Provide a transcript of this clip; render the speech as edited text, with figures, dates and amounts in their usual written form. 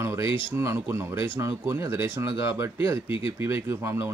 మనం రేషనల్ అనుకున్నాం. రేషనల్ అనుకుని అది రేషనల్ కాబట్టి అది P by queue ఫామ్లో.